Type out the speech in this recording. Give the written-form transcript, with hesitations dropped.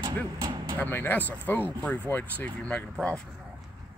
Do it. I mean, that's a foolproof way to see if you're making a profit or not.